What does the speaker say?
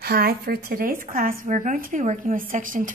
Hi, for today's class, we're going to be working with section